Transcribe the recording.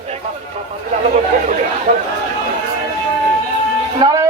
Narayan.